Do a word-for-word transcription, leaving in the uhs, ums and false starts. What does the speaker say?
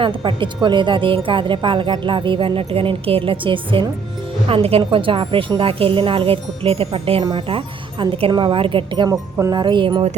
అంత పట్టించుకోలేదు. అదేం కాదులే పాలగడ్డలు అవి ఇవి అన్నట్టుగా నేను కేర్లెస్ చేసాను. అందుకని కొంచెం ఆపరేషన్ దాకా వెళ్ళి నాలుగైదు కుట్లు అయితే పడ్డాయి అనమాట. అందుకని మా వారు గట్టిగా మొక్కుకున్నారు, ఏమవుతుంది.